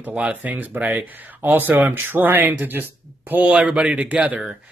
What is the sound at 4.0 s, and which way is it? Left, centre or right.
Speech, right.